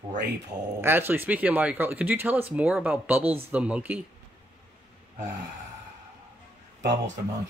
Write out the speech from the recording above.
Rape hole. Actually, speaking of Monty Carlo, could you tell us more about Bubbles the Monkey? Bubbles the Monkey.